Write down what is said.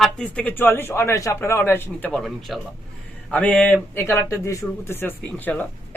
38 থেকে 44 অনায়াসে আপনারা অনায়াসে নিতে পারবেন ইনশাল্লাহ। আমি এই কালারটা দিয়ে শুরু করতেছি আজকে ইনশাল্লাহ।